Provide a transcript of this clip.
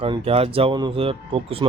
કારણ કે આજ જવાનું છે ટોકીસમાં.